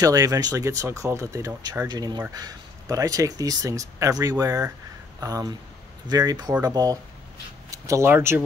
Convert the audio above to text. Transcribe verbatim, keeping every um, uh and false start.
Till they eventually get so cold that they don't charge anymore. But I take these things everywhere. Um, very portable. The larger